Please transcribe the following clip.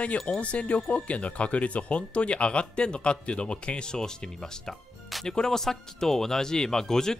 に温泉旅行券の確率本当に上がってんのかっていうのも検証してみました。で、これもさっきと同じ、50